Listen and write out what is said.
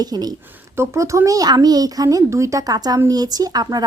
দেখে নেই। তো প্রথমেই আমি এইখানে দুইটা কাঁচা আম নিয়েছি। আপনারা